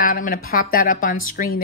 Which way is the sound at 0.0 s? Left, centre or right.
Left.